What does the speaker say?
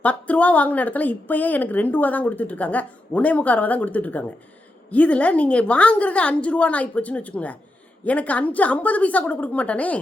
10 ரூபா வாங்கின இடத்துல இப்பயே எனக்கு 2 ரூபா தான் கொடுத்துட்டு இருக்காங்க, 1.75 ரூபா தான் கொடுத்துட்டு இருக்காங்க. இதில் நீங்கள் வாங்குறத 5 ரூபான்னு ஆகி போச்சுன்னு வச்சுக்கோங்க, எனக்கு 5 50 பைசா கூட கொடுக்க மாட்டானே.